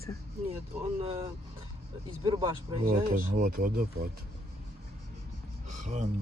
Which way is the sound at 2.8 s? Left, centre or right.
Right.